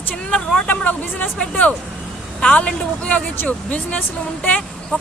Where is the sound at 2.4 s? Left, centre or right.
Left.